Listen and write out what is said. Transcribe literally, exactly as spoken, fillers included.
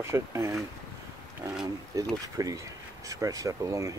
It, and um, it looks pretty scratched up along.